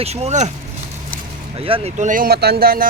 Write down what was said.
Muna. Ayan, ito na yung matanda na.